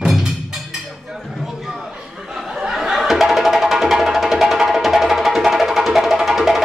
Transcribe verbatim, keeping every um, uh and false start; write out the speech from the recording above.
Okay.